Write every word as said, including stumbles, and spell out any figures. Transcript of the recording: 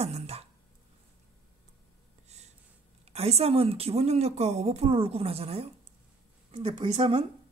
않는다. 아이삼은 기본 영역과 오버플로우를 구분하잖아요. 근데 브이삼은